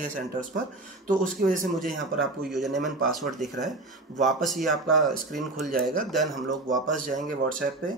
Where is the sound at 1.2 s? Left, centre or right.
Right.